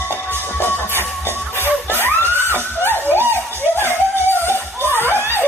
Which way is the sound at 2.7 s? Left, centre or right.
Left.